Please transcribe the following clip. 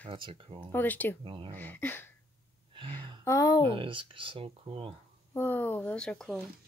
That's a cool one. Oh, there's two. I don't have that. Oh. That is so cool. Whoa, those are cool.